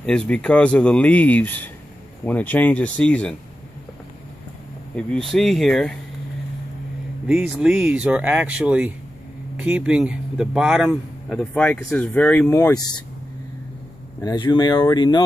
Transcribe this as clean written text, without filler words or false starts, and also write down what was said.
Is because of the leaves when it changes season. If you see here, these leaves are actually keeping the bottom of the ficuses very moist. And as you may already know,